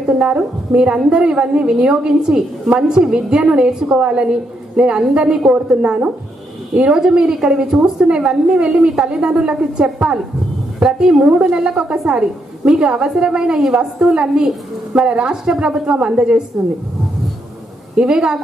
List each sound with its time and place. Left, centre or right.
0.4 s a woman's voice: centre
11.2 s a woman's voice: right
17.9 s a woman's voice: centre